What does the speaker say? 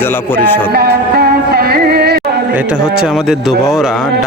জেলা পরিষদ। এটা হচ্ছে আমাদের ধোবাউড়া।